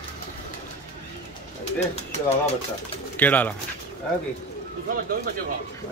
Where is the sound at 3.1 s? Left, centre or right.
Centre.